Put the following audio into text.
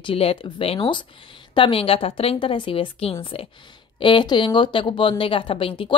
Gillette Venus. También gastas 30, recibes 15. Tengo este cupón de gastas 24.